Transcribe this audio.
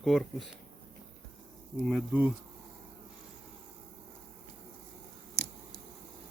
Корпус у меду.